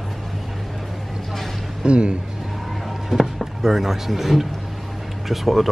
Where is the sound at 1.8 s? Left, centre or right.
Right.